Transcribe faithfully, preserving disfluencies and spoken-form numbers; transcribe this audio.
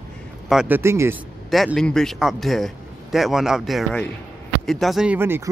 But the thing is, that link bridge up there, that one up there, right? It doesn't even include